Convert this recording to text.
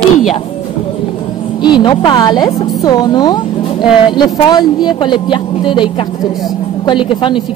Sillas. I nopales sono le foglie, quelle piatte dei cactus, quelli che fanno i